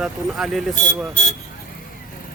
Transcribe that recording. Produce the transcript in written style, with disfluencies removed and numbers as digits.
आलेले सर्व.